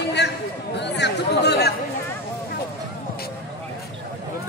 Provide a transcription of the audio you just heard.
Đấy ạ. Dẹp giúp chúng tôi ạ.